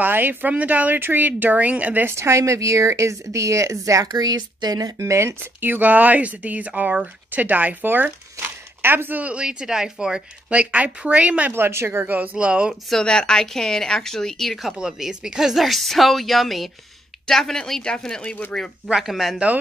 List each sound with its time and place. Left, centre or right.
0.0 s speech: right
2.0 s speech: right
5.4 s speech: right
9.2 s speech: right
10.5 s speech: right
11.5 s speech: right
12.1 s speech: right
12.9 s a woman's voice: centre
14.7 s a woman's voice: centre
18.9 s speech: centre